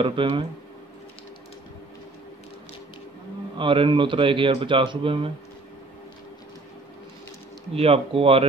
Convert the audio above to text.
रुपये में। RN Malhotra 1050 रुपये में। ये आपको आर.